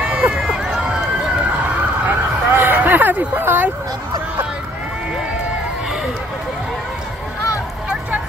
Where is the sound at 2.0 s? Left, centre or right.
Right.